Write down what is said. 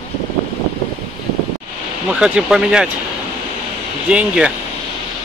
Мы хотим поменять деньги.